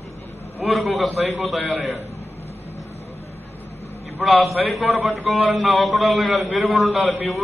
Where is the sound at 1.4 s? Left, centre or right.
Centre.